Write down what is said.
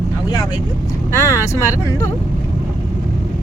ಅವು ಯಾವ ಇದು? ಹಾ, ಸುಮಾರು ಉಂಡು.